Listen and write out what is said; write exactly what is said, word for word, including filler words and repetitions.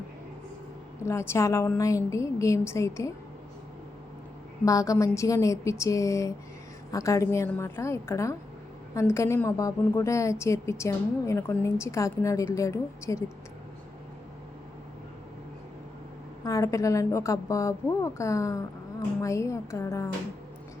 ఇలా చాలా ఉన్నాయండి గేమ్స్ అయితే. బాగా మంచిగా నేర్పించే అకాడమీ అనమాట ఇక్కడ. అందుకని మా బాబుని కూడా చేర్పించాము. వినుకొండ నుంచి కాకినాడ వెళ్ళాడు చరిత్. ఆడపిల్లలంటే ఒక బాబు, ఒక అమ్మాయి అక్కడ.